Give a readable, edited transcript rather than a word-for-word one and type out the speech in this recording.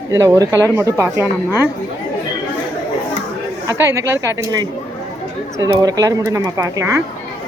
இதில் ஒரு கலர் மட்டும் பார்க்கலாம் நம்ம. அக்கா, இந்த கலர் காட்டுங்களேன். ஸோ இதில் ஒரு கலர் மட்டும் நம்ம பார்க்கலாம்.